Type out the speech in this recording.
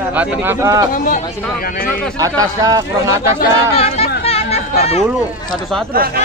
Kak, tengah, Kak. Atas, Kak, kurang atas, Kak. Ntar dulu, satu-satu dong.